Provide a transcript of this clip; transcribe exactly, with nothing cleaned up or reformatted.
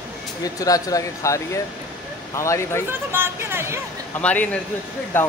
ये चुरा चुरा के खा रही है। हमारी भाई तो मांग के लाई है। हमारी एनर्जी हो चुकी है डाउन।